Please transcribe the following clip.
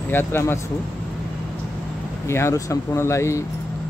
यात्रामा छु। यहाँहरू सम्पूर्णलाई।